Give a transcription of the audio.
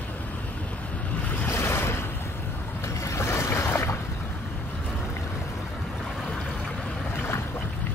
(no speech)